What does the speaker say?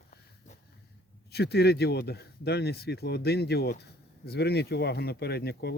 4 діоди. Дальнє світло, один діод. Зверніть увагу на переднє колесо.